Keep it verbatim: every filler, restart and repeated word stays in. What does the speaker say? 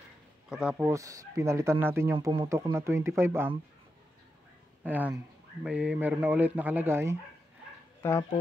Katapos pinalitan natin yung pumutok na twenty-five amp. Ayan, may meron na ulit nakalagay. Tapos